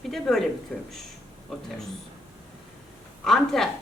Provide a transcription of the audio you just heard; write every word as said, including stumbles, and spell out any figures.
Bir de böyle bükülmüş uterus. Ante.